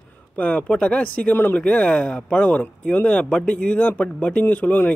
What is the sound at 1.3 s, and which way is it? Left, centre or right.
Speech, left.